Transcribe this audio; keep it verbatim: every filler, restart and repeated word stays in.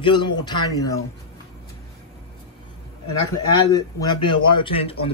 Give it a little more time, you know. And I can add it when I'm doing a water change on the